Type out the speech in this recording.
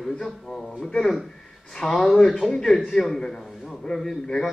그죠? 그때는 상황을 종결 지은 거잖아요. 그러면 내가.